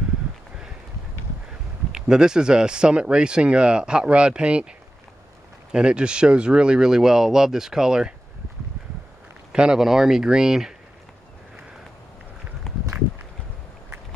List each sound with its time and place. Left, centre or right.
1.9 s speech: centre
5.7 s speech: centre
9.5 s speech: centre
12.7 s walk: centre